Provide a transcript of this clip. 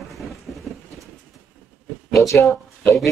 Được chưa? Đấy, ví.